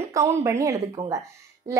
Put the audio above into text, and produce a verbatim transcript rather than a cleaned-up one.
Count பண்ணி எழுதிக்கோங்க.